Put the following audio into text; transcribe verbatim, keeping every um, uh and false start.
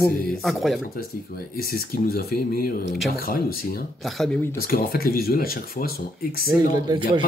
Incroyable. Fantastique, ouais. Et c'est ce qui nous a fait aimer euh, Darkrai aussi. Hein. Darkrai, mais oui. Parce qu'en fait, les visuels à chaque fois sont excellents. Oui, là, Il n'y a pas